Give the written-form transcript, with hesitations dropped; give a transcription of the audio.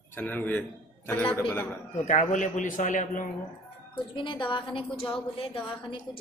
चंदनगुड़ा। तो क्या बोले पुलिस वाले आप लोगों को? कुछ भी नहीं, दवाखाने को जाओ बोले, दवाखाने को।